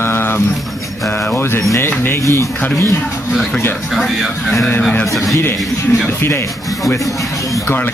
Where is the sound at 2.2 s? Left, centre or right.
Left.